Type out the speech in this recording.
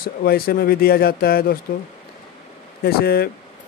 वैसे में भी दिया जाता है दोस्तों। जैसे।